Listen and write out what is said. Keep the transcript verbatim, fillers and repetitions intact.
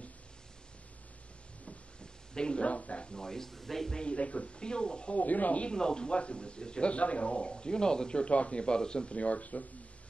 They loved that noise. They, they, they could feel the whole thing, Do you know- even though to us it was, it was just Listen. nothing at all. Do you know that you're talking about a symphony orchestra?